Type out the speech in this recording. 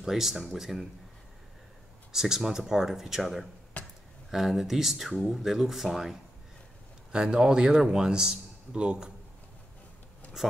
Replace them within 6 months apart of each other. And these two, they look fine. And all the other ones look fine.